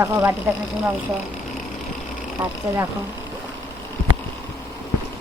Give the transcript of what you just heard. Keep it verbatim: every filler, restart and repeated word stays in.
দেখো বাটিতে খাসির মাংস খাচ্ছে দেখো।